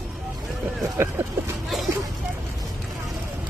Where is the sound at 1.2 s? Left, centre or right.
Right.